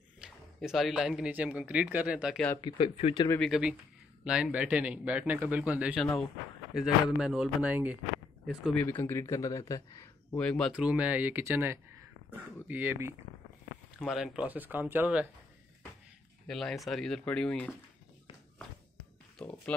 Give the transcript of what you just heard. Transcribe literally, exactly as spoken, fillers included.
ये सारी लाइन के नीचे हम कंक्रीट कर रहे हैं ताकि आपकी फ्यूचर में भी कभी लाइन बैठे नहीं, बैठने का बिल्कुल अंदेशा ना हो। इस जगह पे मैन होल बनाएंगे, इसको भी अभी कंक्रीट करना रहता है। वो एक बाथरूम है, ये किचन है, तो ये भी हमारा इन प्रोसेस काम चल रहा है। ये लाइन सारी इधर पड़ी हुई हैं। तो।